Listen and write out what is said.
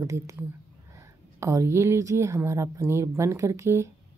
देती हूँ। और ये लीजिए हमारा पनीर बन करके।